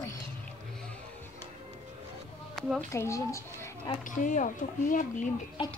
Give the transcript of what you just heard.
Voltei, gente. Aqui, ó, tô com minha Bíblia. É que